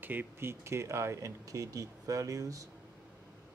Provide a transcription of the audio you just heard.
Kp, Ki, and Kd values.